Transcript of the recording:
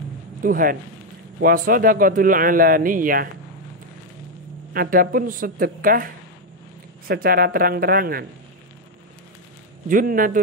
Tuhan. Wa shadaqatul alaniyah, adapun sedekah secara terang-terangan, junnatun.